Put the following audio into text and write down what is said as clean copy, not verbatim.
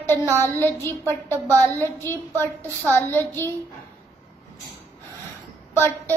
Technology, पटबालजी, पटसालजी, पट।